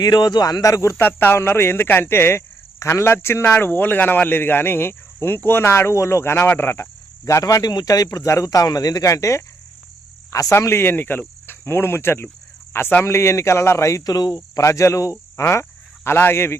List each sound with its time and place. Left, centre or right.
0.0 s speech: left
0.6 s speech: left
1.0 s speech: left
7.3 s speech: left
13.1 s speech: left
14.0 s speech: left
14.6 s speech: left